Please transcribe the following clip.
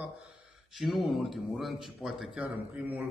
Și nu în ultimul rând, ci poate chiar în primul,